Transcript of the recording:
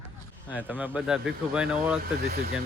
હા, તમે બધા ભીખુભાઈને ઓળખતા જ હશો કેમ.